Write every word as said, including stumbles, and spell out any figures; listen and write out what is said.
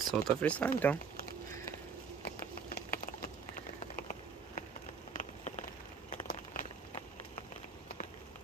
Solta a frição então.